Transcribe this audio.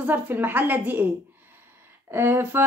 تظهر في المحلة دي إيه.